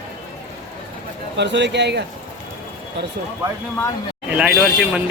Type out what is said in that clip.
परसों लेके आएगा, परसों. हे लाईटवरचे मंदिर.